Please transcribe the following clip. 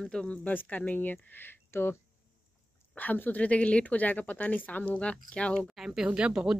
तो बस का नहीं है। तो हम सोच रहे थे कि लेट हो जाएगा, पता नहीं शाम होगा क्या होगा, टाइम पे हो गया बहुत।